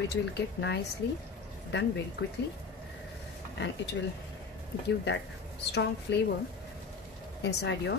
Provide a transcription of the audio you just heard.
It will get nicely done very quickly and it will give that strong flavor inside your.